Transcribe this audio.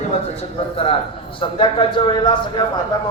देवाचं चिंतन करा. संध्याकाळच्या वेळेला सगळ्या माता.